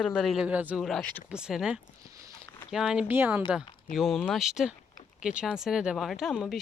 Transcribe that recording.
Arılarıyla biraz uğraştık bu sene. Yani bir anda yoğunlaştı. Geçen sene de vardı ama bir